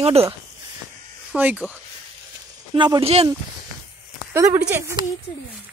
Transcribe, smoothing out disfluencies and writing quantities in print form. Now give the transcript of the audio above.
ഇങ്ങോട്ട് വാ, നോയിക്കോ. എന്നാ പിടിച്ചേ, ഒന്ന് പിടിച്ചേ.